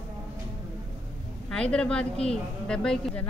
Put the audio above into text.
హైదరాబాద్కి 70 జనాలు.